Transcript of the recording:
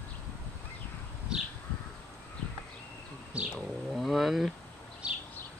One.